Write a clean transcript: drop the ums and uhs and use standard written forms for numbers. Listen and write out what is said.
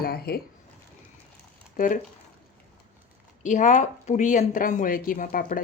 आहे. तर ह्या पुरी यंत्रामुळे किंवा पापडा.